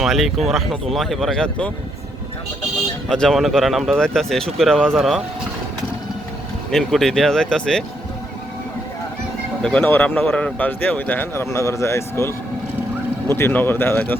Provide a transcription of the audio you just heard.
আলাইকুম রহমতুল্লাহ বারাকাতু। আজ মনে করেন আমরা যাইতাছি শুক্রা বাজার, নীলকুঠি দেওয়া যাইতাছে। দেখুন ও রামনগরের পাশ দিয়ে ওই দেখেন রামনগর যায় স্কুল, মতিনগর দেখা যাইতাছে।